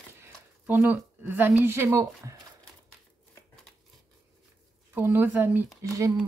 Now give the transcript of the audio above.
Pour nos amis Gémeaux. Pour nos amis Gémeaux.